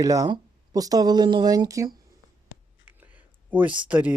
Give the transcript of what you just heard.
Поставили новенькі. Ось старі.